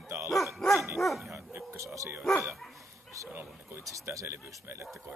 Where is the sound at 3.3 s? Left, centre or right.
Right.